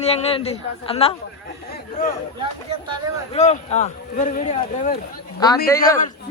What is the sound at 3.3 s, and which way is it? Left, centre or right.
A man's voice, left.